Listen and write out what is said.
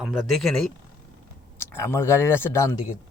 আমরা দেখে নেই, আমার গাড়ির আছে ডান দিকে।